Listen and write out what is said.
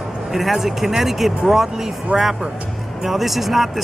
It has a Connecticut broadleaf wrapper. Now this is not the